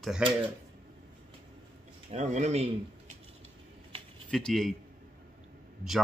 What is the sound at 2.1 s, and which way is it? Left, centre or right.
Speech, right.